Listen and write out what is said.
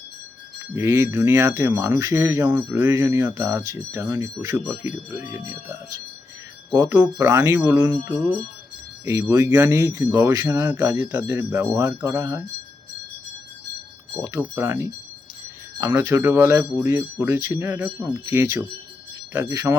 এই দুনিয়াতে মানুষের যেমন প্রয়োজনীয়তা আছে, তেমনই পশু পাখির প্রয়োজনীয়তা আছে। কত প্রাণী বলুন তো এই বৈজ্ঞানিক গবেষণার কাজে তাদের ব্যবহার করা হয়, কত প্রাণী। আমরা ছোটোবেলায় পড়েছি না এরকম কেঁচো, তাকে।